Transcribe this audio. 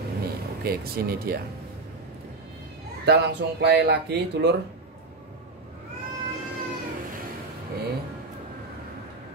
Ini oke, kesini dia. Kita langsung play lagi dulur. Oke.